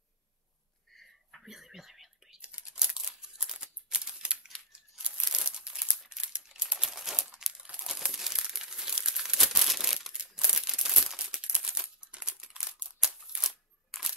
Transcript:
Really, really, really pretty.